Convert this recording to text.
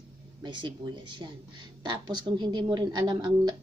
May sibuyas yan. Tapos kung hindi mo rin alam ang